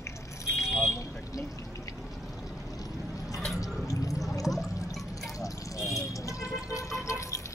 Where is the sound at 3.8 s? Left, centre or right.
Left.